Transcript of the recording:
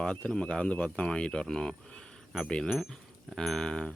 பார்த்து நம்ம கறந்து பார்த்து தான் வாங்கிட்டு வரணும் அப்படின்னு.